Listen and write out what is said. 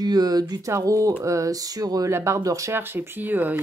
Du tarot sur la barre de recherche et puis.